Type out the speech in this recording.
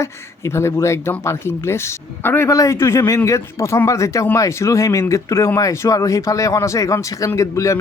এইফালে পূৰা একদম পাৰ্কিং প্লেচ। আৰু এইফালে এইটো হৈছে মেইন গেট। প্ৰথমবাৰ যেতিয়া সোমাই আহিছিলোঁ, সেই মেইন গেটটোৰে সোমাই আহিছোঁ। আৰু সেইফালে এখন আছে, সেইখন ছেকেণ্ড গেট বুলি আমি।